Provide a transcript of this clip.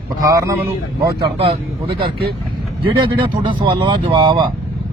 بخار نا مینوں بہت چڑھدا، اوہدے کر کے جیہڑیاں جیہڑیاں تہاڈے سوالاں دا جواب آ۔